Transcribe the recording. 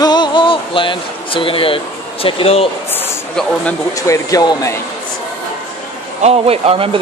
Land. So we're gonna go check it out. I've got to remember which way to go, mate. Oh wait, I remember.